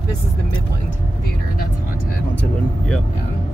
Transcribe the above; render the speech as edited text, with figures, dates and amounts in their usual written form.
This is the Midland Theater. That's haunted. Haunted one, yep. Yeah.